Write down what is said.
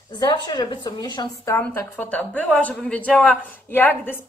Zawsze, żeby co miesiąc tam ta kwota była, żebym wiedziała, jak